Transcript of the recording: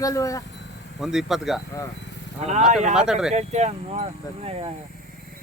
1.20ಗ. ಮಾತಾಡ್ರಿ, ಮಾತಾಡ್ರಿ.